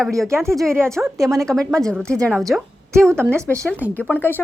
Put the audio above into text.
આ વિડીયો ક્યાંથી જોઈ રહ્યા છો તે મને કમેન્ટમાં જરૂરથી જણાવજો, થી હું તમને special thank you પણ કહી શકું.